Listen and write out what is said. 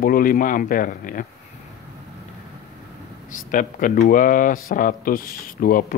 Ampere ya. Step kedua 125